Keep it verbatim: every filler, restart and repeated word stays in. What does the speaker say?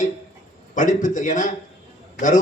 படிப்பு என.